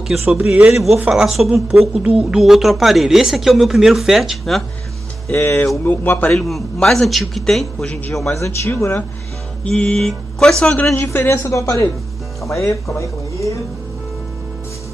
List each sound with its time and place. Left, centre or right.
0.3 s speech: centre
0.7 s speech: centre
5.3 s speech: left
6.3 s speech: centre
7.8 s music: centre
8.3 s speech: left
9.7 s music: centre
11.0 s speech: left